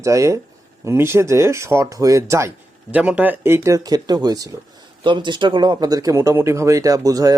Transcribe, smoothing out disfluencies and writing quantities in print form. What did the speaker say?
যায়, মিশে যেয়ে শর্ট হয়ে যায়, যেমনটা এইটার ক্ষেত্রে হয়েছিল। তো আমি চেষ্টা করলাম আপনাদেরকে মোটামুটিভাবে এটা বোঝায়।